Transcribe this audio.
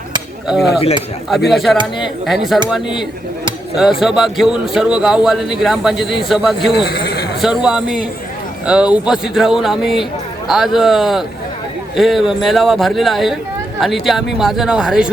अभिलाषा राणे यांनी सर्वांनी सहभाग घेऊन, सर्व गाववाल्यांनी, ग्रामपंचायतींनी सहभाग घेऊन सर्व आम्ही उपस्थित राहून आम्ही आज हे मेळावा भरलेला आहे. आणि इथे आम्ही, माझं नाव हरेश.